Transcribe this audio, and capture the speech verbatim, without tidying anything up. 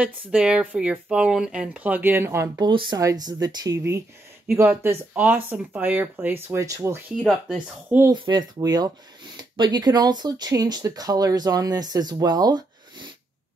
It's there for your phone and plug in on both sides of the T V. You got this awesome fireplace, which will heat up this whole fifth wheel. But you can also change the colors on this as well.